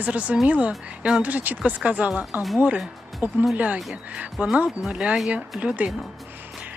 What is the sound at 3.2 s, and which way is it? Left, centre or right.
Speech, right.